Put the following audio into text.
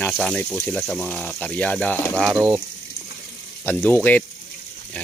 Nasanay po sila sa mga karyada, araro, pandukit.